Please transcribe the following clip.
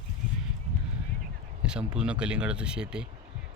हे संपूर्ण कलिंगडाचं शेत आहे.